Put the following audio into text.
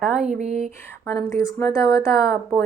ఇవి మనం తీసుకున్న తర్వాత.